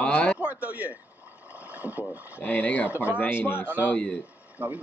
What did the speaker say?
Part though, yeah. Dang, they got parts they ain't even show yet.